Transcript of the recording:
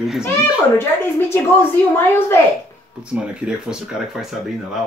É, mano, o Jaden Smith é igualzinho o Miles, velho. Putz, mano, eu queria que fosse o cara que faz Sabrina lá.